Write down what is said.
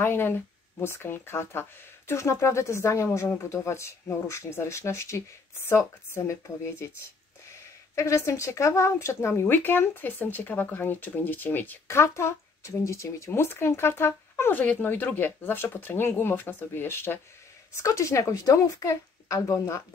Keinen Muskelkater. To już naprawdę te zdania możemy budować no różnie, w zależności co chcemy powiedzieć. Także jestem ciekawa, przed nami weekend. Jestem ciekawa, kochani, czy będziecie mieć kata, czy będziecie mieć Muskelkater, a może jedno i drugie. Zawsze po treningu można sobie jeszcze skoczyć na jakąś domówkę albo na